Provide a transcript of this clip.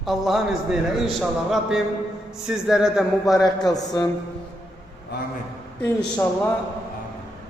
Allah'ın izniyle inşallah Rabbim sizlere de mübarek kılsın. Amin. İnşallah. Amin.